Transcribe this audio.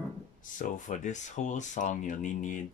So for this whole song, you only need